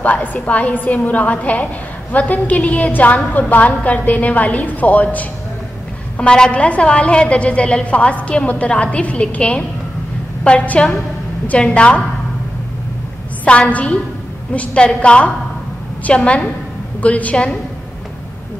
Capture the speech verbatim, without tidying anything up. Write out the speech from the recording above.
सिपाही से मुराद है वतन के लिए जान कुर्बान कर देने वाली फ़ौज। हमारा अगला सवाल है, दर्ज ज़ैल अल्फाज के मुतरादिफ लिखें। परचम, झंडा, सांझी, मुश्तरका, चमन, गुलशन।